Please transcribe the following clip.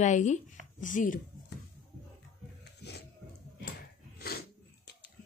जाएगी 0।